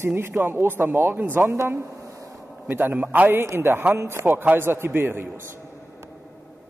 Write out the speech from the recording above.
Sie nicht nur am Ostermorgen, sondern mit einem Ei in der Hand vor Kaiser Tiberius.